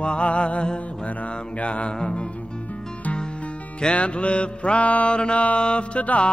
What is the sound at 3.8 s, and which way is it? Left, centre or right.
Music, left.